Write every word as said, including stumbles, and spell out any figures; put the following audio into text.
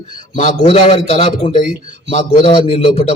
మా గోదావరి తలాపుకుంటాయి, మా గోదావరి నీళ్ళ లోపల.